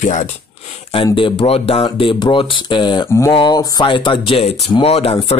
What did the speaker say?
And they brought more fighter jets, more than.